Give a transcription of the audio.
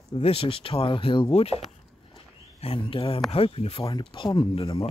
This is Tilehill Wood, and I'm hoping to find a pond in a